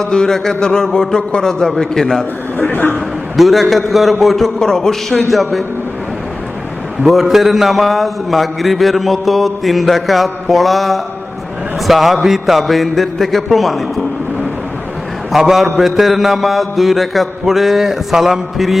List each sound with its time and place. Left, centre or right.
0.0 s a man's voice: centre
2.6 s a man's voice: left
3.3 s a man's voice: centre
7.0 s a man's voice: centre
15.3 s a man's voice: centre